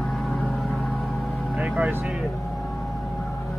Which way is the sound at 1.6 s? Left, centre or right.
Right.